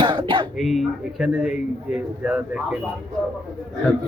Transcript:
এই এখানে এই যে যারা দেখেন ছাত্র।